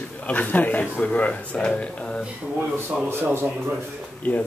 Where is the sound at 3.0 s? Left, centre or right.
Right.